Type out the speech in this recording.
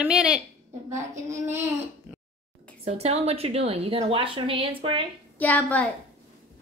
A minute. Back in a minute. So tell them what you're doing. You gonna wash your hands, Gray? Yeah, but.